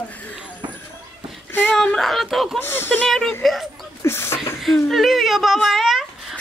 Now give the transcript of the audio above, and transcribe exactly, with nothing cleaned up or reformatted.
हे हमरा ला तो इतने रुपया लियो यो बाबा। है।